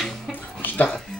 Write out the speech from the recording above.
Stop.